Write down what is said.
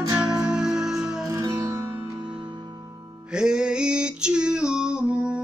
Hey Jude.